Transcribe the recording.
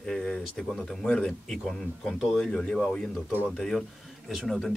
Cuando te muerden, y con todo ello lleva oyendo todo lo anterior, es un auténtico.